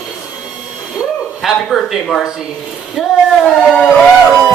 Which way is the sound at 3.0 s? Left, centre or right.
Centre.